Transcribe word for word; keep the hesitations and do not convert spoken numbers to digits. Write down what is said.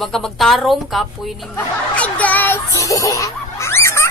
Wag ka magtarong kapoy nimo. Hi guys.